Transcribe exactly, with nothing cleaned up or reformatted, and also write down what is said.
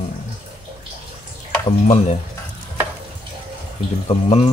temen ya, pinjam temen.